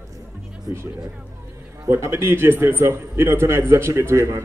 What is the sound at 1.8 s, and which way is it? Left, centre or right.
A man's voice, right.